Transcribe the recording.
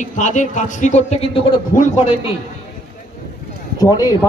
কাজের কাজটি করতে কিন্তু কোনো ভুল করেননি। জনের।